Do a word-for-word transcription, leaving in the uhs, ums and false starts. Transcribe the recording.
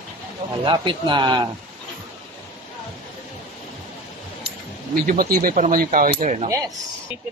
Malapit na. Medyo matibay pa naman yung kahoy sir, no? Yes.